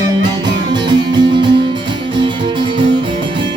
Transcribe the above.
(no speech)